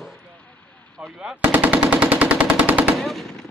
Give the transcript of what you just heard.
Are you out?